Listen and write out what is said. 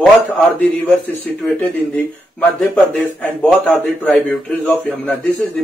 Both are the rivers is situated in the Madhya Pradesh and both are the tributaries of Yamuna. This is the